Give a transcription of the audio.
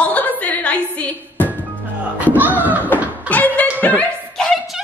All of a sudden I see, and the nurse catches.